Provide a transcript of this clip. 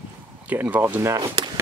Get involved in that.